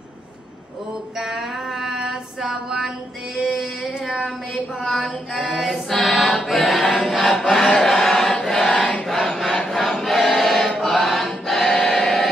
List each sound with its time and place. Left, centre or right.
1.2 s mantra: centre
3.4 s a sound: centre
4.8 s female singing: centre
5.6 s choir: centre
7.5 s chant: centre
8.1 s choir: centre
8.5 s a sound: centre
9.7 s choir: centre